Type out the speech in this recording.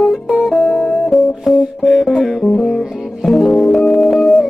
(no speech)